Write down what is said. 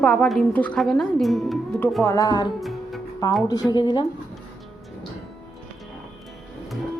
বাবা ডিম টোস্ট খাবে না, ডিম দুটো কলা আর পাউরুটি সেঁকে দিলাম।